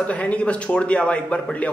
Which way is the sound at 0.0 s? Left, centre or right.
Centre.